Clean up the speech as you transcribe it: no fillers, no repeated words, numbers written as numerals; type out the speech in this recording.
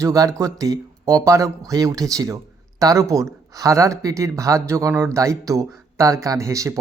জোগাড় করতে অপারগ হয়ে উঠেছিল। তার উপর হারার পেটের ভাত জোগানোর দায়িত্ব তার কাঁধে এসে।